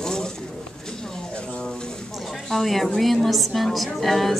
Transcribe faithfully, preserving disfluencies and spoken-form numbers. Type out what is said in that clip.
Oh yeah, reenlistment as.